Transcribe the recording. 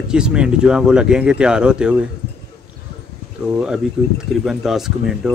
25 minute जो है वो लगेंगे तैयार होते हुए। तो अभी कोई तकरीबन 10 मिनट।